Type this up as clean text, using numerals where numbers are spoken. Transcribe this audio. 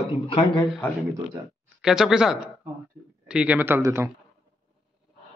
खाएंगे, खा लेंगे दो चार। केचप के साथ? हाँ ठीक है, मैं तल देता हूँ।